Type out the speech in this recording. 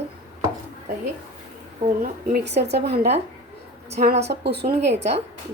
आता हे पूर्ण मिक्सरचा भांडा छान असा पुसून घ्यायचा.